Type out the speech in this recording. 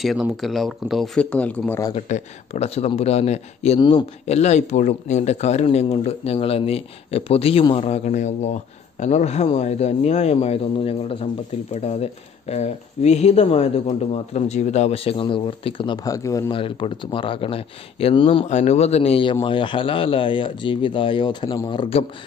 നമുക്കെല്ലാവർക്കും തൗഫീഖ് നൽകുമാറാകട്ടെ. പടച്ച തമ്പുരാനെ, എന്നും എല്ലായ്പ്പോഴും നിന്റെ കാരുണ്യം കൊണ്ട് ഞങ്ങളെ നീ പൊതിയുമാറാകണേ അല്ലാഹ്. അനർഹമായത് അന്യായമായതൊന്നും ഞങ്ങളുടെ സമ്പത്തിൽ പെടാതെ വിഹിതമായത് കൊണ്ട് മാത്രം ജീവിതാവശ്യങ്ങൾ നിവർത്തിക്കുന്ന ഭാഗ്യവാന്മാരിൽ പെടുത്തുമാറാകണേ. എന്നും അനുവദനീയമായ ഹലാലായ ജീവിതായോധന മാർഗം.